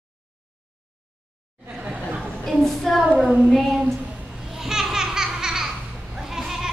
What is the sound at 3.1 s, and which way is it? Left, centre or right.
Child singing, right.